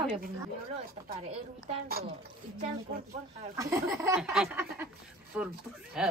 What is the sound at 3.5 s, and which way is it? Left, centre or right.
A woman's voice, centre.